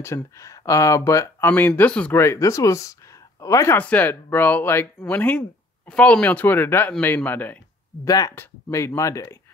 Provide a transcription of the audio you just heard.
But I mean, this was great. This was, like I said, bro, like when he followed me on Twitter, that made my day. That made my day.